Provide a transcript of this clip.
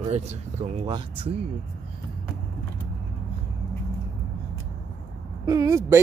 I ain't gonna lie to you. This baby.